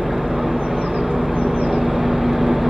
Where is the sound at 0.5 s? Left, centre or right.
Centre.